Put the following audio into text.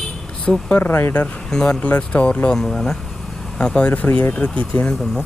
Super rider എന്ന് പറഞ്ഞിട്ടുള്ള സ്റ്റോറിൽ വന്നതാണ്. അപ്പോൾ അവർ ഫ്രീ ആയിട്ടൊരു കീ ചെയിനും തന്നു.